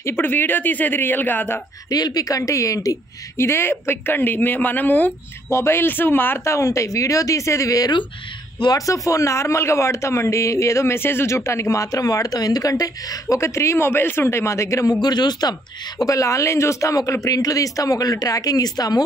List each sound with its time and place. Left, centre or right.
0.0 s speech: left
1.9 s speech: left
3.3 s speech: left
5.5 s speech: left
8.5 s a man's voice: left
8.8 s speech: left
11.0 s speech: left
14.9 s a man's voice: left
16.0 s speech: left